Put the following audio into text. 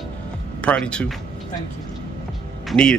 Proud of you too. Thank you. Need it.